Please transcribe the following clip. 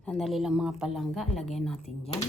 Sandali lang, mga palangga, lagay natin dyan.